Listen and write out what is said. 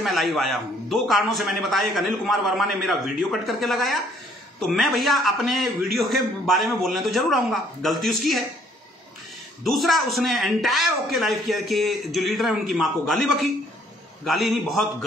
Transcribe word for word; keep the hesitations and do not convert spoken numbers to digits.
मैं लाइव आया हूं। दो कारणों से मैंने बताया, एक अनिल कुमार वर्मा ने मेरा वीडियो कट करके लगाया, तो मैं भैया अपने वीडियो के बारे में बोलने तो जरूर आऊंगा, गलती उसकी है। दूसरा, उसने entire okay life के, के जो लीडर है उनकी मां को गाली बकी, गाली नहीं बहुत।